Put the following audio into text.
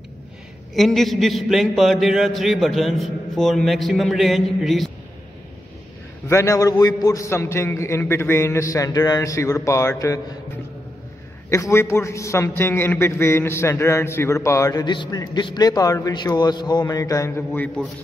In this displaying part there are three buttons for maximum range. Whenever we put something in between sender and receiver part, if we put something in between sender and receiver part, this display part will show us how many times we put.